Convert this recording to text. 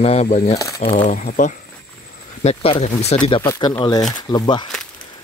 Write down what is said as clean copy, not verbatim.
Banyak nektar yang bisa didapatkan oleh lebah.